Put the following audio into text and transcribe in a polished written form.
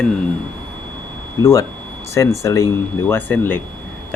นลวดเส้นสลิง หรือว่าเส้นเหล็ก